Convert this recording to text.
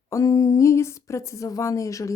On nie jest sprecyzowany, jeżeli